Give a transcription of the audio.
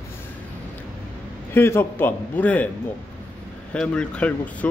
회덮밥, 물회, 뭐 해물 칼국수.